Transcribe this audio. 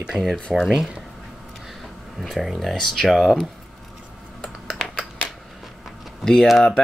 Painted for me. Very nice job. The